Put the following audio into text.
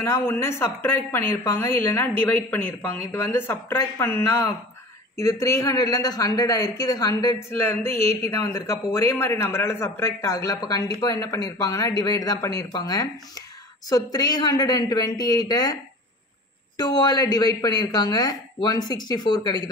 ஒன்று சப்ட்ராக்ட் பண்ணியிருப்பாங்க, இல்லைனா டிவைட் பண்ணியிருப்பாங்க. இது வந்து சப்ட்ராக்ட் பண்ணால் இது 300லேருந்து 100 ஆயிருக்கு, இது ஹண்ட்ரட்ஸ்லேருந்து 80 தான் வந்திருக்கு. அப்போ ஒரே மாதிரி நம்பரால் சப்ட்ராக்ட் ஆகலை. அப்போ கண்டிப்பாக என்ன பண்ணியிருப்பாங்கன்னா டிவைட் தான் பண்ணியிருப்பாங்க. ஸோ 328ஐ 2ஆல் டிவைட் பண்ணியிருக்காங்க, 164 கிடைக்குது.